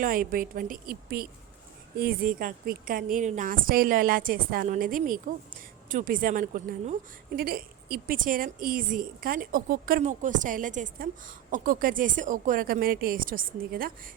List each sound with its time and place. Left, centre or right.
0.0 s a woman's voice: right